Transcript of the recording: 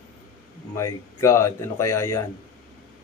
My God, ano kaya yan?